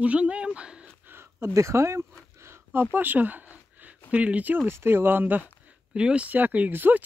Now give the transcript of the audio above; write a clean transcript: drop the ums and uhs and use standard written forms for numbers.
Ужинаем, отдыхаем. А Паша прилетел из Таиланда. Привез всякой экзотики.